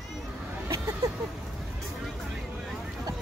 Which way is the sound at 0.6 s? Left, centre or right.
Right.